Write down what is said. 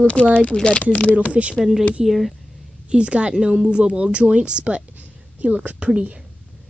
Look like we got his little fish friend right here. He's got no movable joints, but he looks pretty.